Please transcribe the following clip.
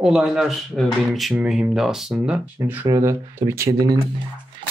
Olaylar benim için mühimdi aslında. Şimdi şurada tabii kedinin